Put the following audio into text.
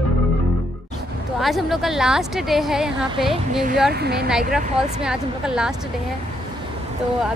तो आज हम लोग का लास्ट डे है यहाँ पे न्यूयॉर्क में, नाइग्रा फॉल्स में आज हम लोग का लास्ट डे है। तो।